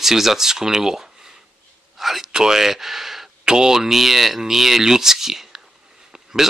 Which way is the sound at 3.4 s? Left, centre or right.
Centre.